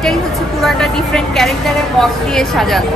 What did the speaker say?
এটাই হচ্ছে পুরোটা ডিফারেন্ট ক্যারেক্টারের বক্স দিয়ে সাজানো।